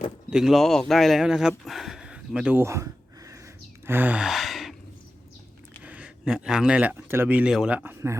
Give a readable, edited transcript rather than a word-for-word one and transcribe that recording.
ดึงล้อออกได้แล้วนะครับ มาดู เนี่ยล้างได้แล้วจระบีเหลวแล้วนะ